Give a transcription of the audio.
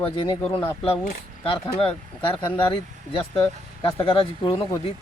जेणेकरून आपला ऊस कारखानदारीत जास्त कास्तकाराची पिळवणूक होती.